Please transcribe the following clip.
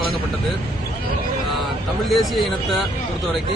வழங்கப்பட்டது. தமிழ் தேசிய இனத்தை பொறுத்த வரைக்கும்.